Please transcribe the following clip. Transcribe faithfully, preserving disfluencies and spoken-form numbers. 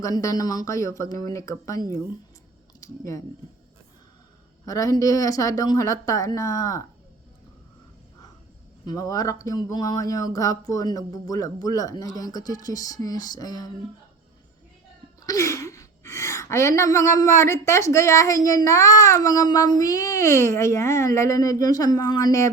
Ganda naman kayo pag niminikapan nyo. Yan. Para hindi masyadong halata na mawarak yung bunganga nyo gahapon, nagbubula-bula na dyan kachichismis. Ayan. Ayan na mga marites, gayahin nyo na mga mami. Ayan, lalo na dyan sa mga.